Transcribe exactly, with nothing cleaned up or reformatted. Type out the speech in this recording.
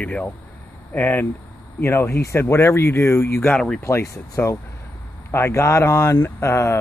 Hill. And, you know, he said, whatever you do, you got to replace it. So I got on, uh,